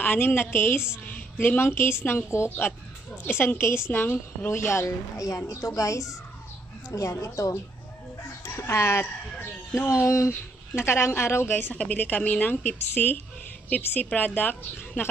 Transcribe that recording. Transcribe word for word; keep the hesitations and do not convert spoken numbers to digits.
Anim na case, limang case ng Coke at isang case ng Royal. Ayan, ito guys. Ayan, ito. At noong nakaraang araw guys, nakabili kami ng Pepsi, Pepsi product.